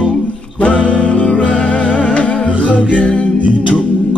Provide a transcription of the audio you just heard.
Gonna rise again. He took.